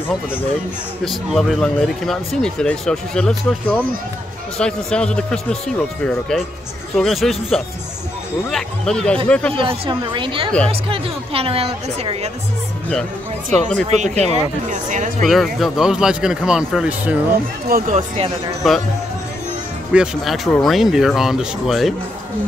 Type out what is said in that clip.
Home for the day. This lovely young lady came out and see me today, so she said, let's go show them the sights and sounds of the Christmas SeaWorld spirit, okay? So we're going to show you some stuff. We'll be back. Love you guys. Merry Christmas. Let's show them the reindeer. Yeah. First, kind of do a panorama of this area. This is yeah. So let me flip the camera around. Yeah, Santa's So those lights are going to come on fairly soon. We'll go stand under. But we have some actual reindeer on display.